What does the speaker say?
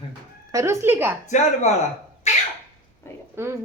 रुसली का? चल बाळा. हम्म.